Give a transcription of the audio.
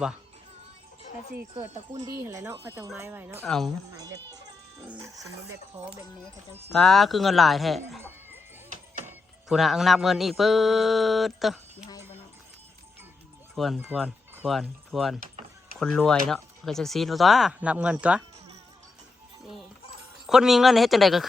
บ่ ก็สิเกิดตระกูลดีหั่นแหละเนาะ เขาจังหมายไว้เนาะ เอ้า หมายแบบ สมมุติแบบพ่อแบบแม่เขาเจ้าสิ ป้า คือเงินหลายแท้ ผู้น่ะ อังนับเงินอีก ปื๊ดเตอะ สิให้บ่เนาะ พวน พวน พวน พวน คนรวยเนาะ ก็จังซี่ตั๊ว นับเงินตั๊ว นี่ คนมีเงินเฮ็ดจังใดก็ค